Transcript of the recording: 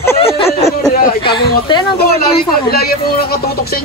Ito, lagi po nakatutok sa inyo.